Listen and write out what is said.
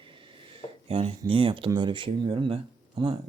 Yani niye yaptım böyle bir şey bilmiyorum da. Ama.